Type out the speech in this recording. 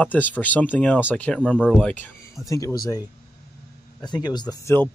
Bought this for something else. I can't remember. Like, I think it was the fill.